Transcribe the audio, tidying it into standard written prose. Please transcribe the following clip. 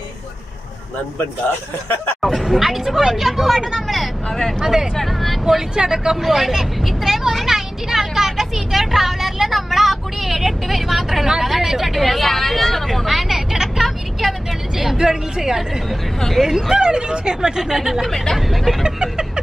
നൻപണ്ട. അടിച്ചു പൊളിക്കാൻ പോവാട്ടോ നമ്മള്. അതെ, പൊളിച്ചടക്കം പോവാണ്. ഇത്രയും ഒരു 19 ആൾക്കാരുടെ സീറ്റ് ട്രാവലറിൽ നമ്മൾ ആ കൂടി 7-8 പേര് മാത്രമേ ഉള്ളൂ. അതാണ് ഏറ്റവും അടിപൊളി. അതന്നെ, കിടക്കാം, ഇരിക്കാം, എന്ത് വേണമെങ്കിലും ചെയ്യാം. എന്ത് വേണമെങ്കിലും ചെയ്യാം, എന്ത് വേണമെങ്കിലും ചെയ്യാൻ പറ്റുന്നില്ല.